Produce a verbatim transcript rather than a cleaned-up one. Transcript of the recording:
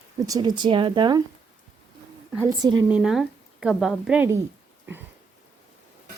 ರುಚಿ ರುಚಿಯಾದ ಹಲಸಿನ ಹಣ್ಣಿನ ಕಬಾಬ್ ರೆಡಿ.